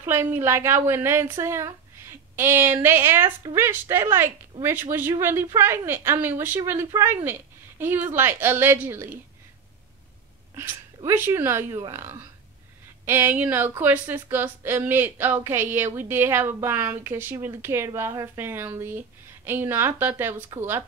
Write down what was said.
Play me like I wasn't nothing to him. And they asked Rich, they like, Rich, was you really pregnant? I mean, was she really pregnant? And he was like, allegedly. Rich, you know you wrong. And, you know, of course, Sisqo admit, okay, yeah, we did have a bond because she really cared about her family. And, you know, I thought that was cool. I